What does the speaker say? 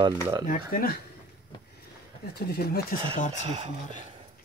اللہ۔ Net تے نا، ایتھوں دی film, ایتھے سرکار تشریف فرما رہے۔